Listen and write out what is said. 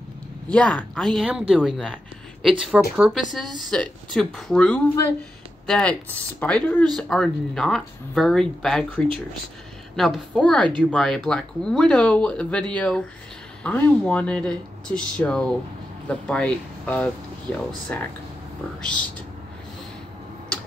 Yeah, I am doing that. It's for purposes to prove that spiders are not very bad creatures. Now, before I do my Black Widow video, I wanted to show the bite of yellow sac first.